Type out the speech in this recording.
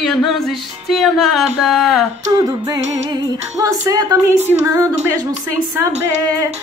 Não existia nada. Tudo bem, você tá me ensinando mesmo sem saber.